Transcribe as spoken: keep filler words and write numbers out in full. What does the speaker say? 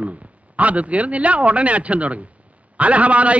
അത് തീർന്നില്ല, ഉടനെ അച്ഛൻ തുടങ്ങി അലഹബാദ്.